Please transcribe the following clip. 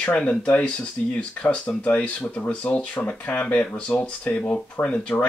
Trend in dice is to use custom dice with the results from a combat results table printed directly.